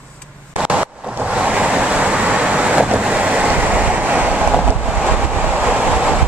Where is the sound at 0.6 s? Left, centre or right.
Centre.